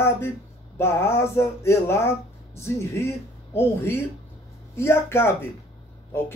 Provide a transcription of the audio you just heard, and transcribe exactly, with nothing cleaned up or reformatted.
Baasa, Elá, Zinri, Onri e Acabe. Ok?